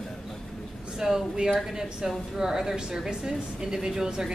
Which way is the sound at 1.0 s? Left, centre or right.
Centre.